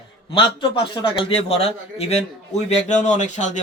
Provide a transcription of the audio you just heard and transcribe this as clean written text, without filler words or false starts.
মাত্র 500 টাকা দিয়ে ভরা। ইভেন ওই ব্যাকগ্রাউন্ডে অনেক শাল দিয়ে।